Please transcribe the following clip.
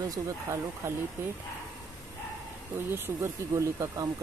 सुबह खा लो खाली पेट, तो ये शुगर की गोली का काम।